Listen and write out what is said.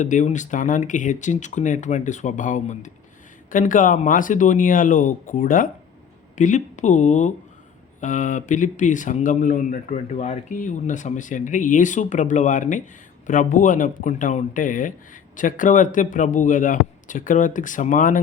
దేవుని స్థానానికి హెచ్చించుకునేటువంటి స్వభావం ఉంది. కనుక మాసిదోనియాలో కూడా ఫిలిప్పి సంఘంలో ఉన్నటువంటి వారికి ఉన్న సమస్య ఏంటంటే, యేసు ప్రభుల వారిని ప్రభు అని ఒప్పుకుంటా ఉంటే చక్రవర్తి ప్రభు కదా, చక్రవర్తికి సమానంగా.